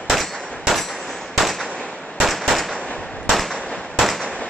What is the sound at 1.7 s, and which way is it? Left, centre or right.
Firecracker, centre.